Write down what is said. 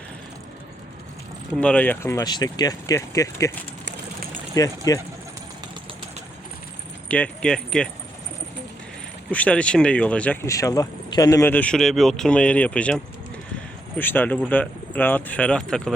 Bunlara yakınlaştık. Gel gel gel gel. Gel gel. Gel gel gel. Kuşlar için de iyi olacak inşallah. Kendime de şuraya bir oturma yeri yapacağım. Kuşlar da burada rahat ferah takılacak.